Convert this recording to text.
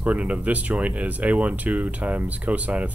Coordinate of this joint is a12 times cosine of